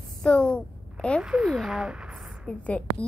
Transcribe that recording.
So every house is an